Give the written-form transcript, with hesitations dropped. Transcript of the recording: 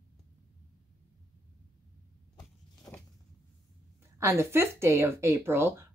On the 5th day of April,